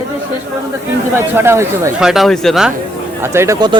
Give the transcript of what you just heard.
শেষ পর্যন্ত কিনতে ভাই 6টা হয়েছে ভাই। 6টা হয়েছে না? আচ্ছা, এটা কত?